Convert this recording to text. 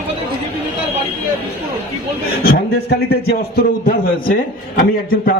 সন্দেশখালীতে যে অস্ত্র উদ্ধার হয়েছে, আমি একজন।